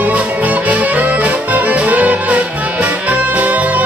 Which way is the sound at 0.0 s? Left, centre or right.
Right.